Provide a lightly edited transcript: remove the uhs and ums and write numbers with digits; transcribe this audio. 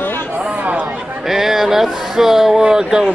And that's where our government.